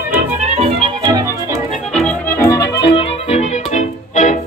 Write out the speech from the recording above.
(no speech)